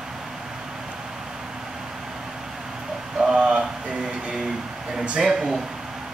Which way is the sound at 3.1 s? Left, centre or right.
Centre.